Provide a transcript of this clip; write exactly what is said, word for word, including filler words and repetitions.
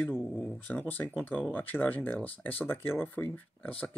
Você não consegue encontrar a tiragem delas. Essa daqui, ela foi, essa aqui.